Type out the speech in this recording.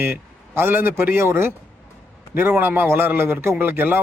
அதுலேருந்து பெரிய ஒரு நிறுவனமாக வளர அளவிற்கு உங்களுக்கு எல்லா.